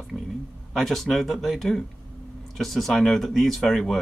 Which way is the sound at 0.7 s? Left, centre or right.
Centre.